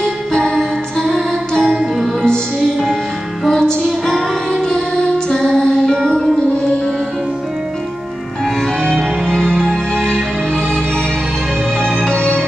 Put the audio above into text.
把它当游戏，我亲爱的，太用力。